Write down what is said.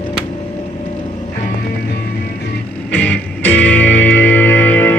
(no speech)